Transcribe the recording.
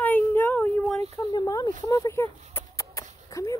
I know you want to come to mommy. Come over here. Come here.